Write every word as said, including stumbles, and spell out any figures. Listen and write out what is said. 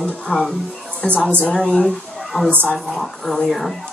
Um, as I was entering on the sidewalk earlier,